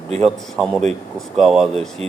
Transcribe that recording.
বৃহৎ সামরিক কুচকাওয়াজে শি।